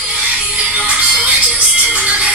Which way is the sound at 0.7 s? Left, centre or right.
Right.